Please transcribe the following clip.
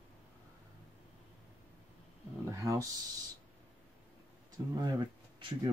The house. Didn't I have a trigger